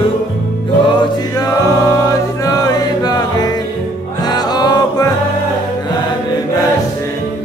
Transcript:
ကိုကြည်တော်ကျွန်တော်ဤပါကေအောပွဲတိုင်ပင်မဲ့ရှင်။